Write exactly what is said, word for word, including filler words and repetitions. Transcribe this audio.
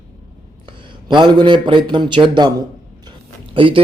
పాల్గొనే ప్రయత్నం చేద్దాము. అయితే.